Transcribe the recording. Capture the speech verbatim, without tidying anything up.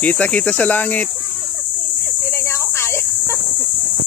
Kita-kita sa langit. Hindi na niya ako kaya.